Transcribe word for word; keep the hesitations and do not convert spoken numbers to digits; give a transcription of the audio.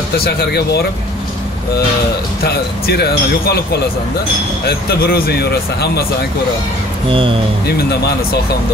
Katta shaharga borib, e, ta- tera ana yo'qolib qolasanda. Yerda bir o'zing yurasan, hammasini ko'radi. Ha. Именно mani sohamda.